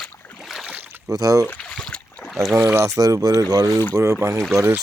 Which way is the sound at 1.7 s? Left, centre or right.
Centre.